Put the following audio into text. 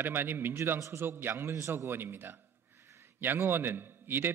다름 아닌 민주당 소속 양문석 의원입니다. 양 의원은 이.